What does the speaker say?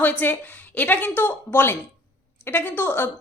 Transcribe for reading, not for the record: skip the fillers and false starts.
হয়েছে, এটা কিন্তু বলেনি। এটা কিন্তু।